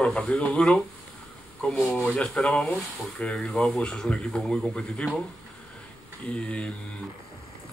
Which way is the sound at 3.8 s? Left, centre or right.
Centre.